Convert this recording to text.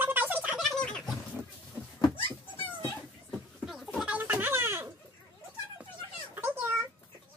Ayan, susulat tayo ng pangalan. Thank you.